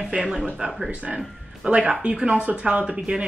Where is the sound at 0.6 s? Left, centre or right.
Right.